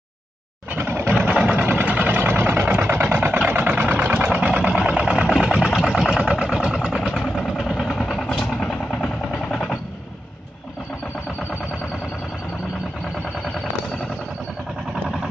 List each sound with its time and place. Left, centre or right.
0.7 s sewing machine: right
1.1 s vehicle: right
7.0 s vehicle: centre
7.9 s vehicle: centre
8.5 s vehicle: centre